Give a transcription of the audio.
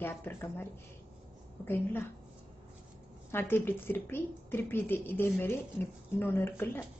Gap இருக்க மாதிரி. ஓகேங்களா? அடுத்து இப்படி திருப்பி திருப்பி இதேமாரி இன்னொன்று இருக்குல்ல.